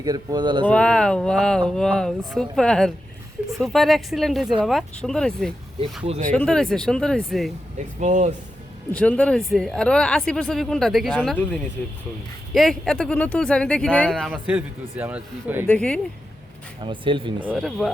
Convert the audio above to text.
Wow wow wow, super super excellent হয়েছে বাবা, সুন্দর হয়েছে, সুন্দর হয়েছে, সুন্দর হয়েছে, এক্সপোজ। সুন্দর হয়েছে। আর ও আসিফের ছবি কোনটা দেখি শোনা। তুলি নিছি ছবি। এই এতগুলো তুলছে আমি দেখি নাই। না, আমরা সেলফি তুলছি, আমরা কি করি? দেখি। আমরা সেলফি নিছি। ওরে।